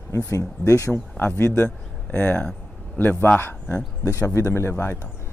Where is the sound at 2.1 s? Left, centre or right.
Left.